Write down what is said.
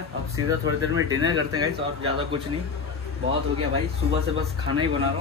अब सीधा थोड़ी देर में डिनर करते हैं गाइस, और ज़्यादा कुछ नहीं, बहुत हो गया भाई, सुबह से बस खाना ही बना रहा हूँ।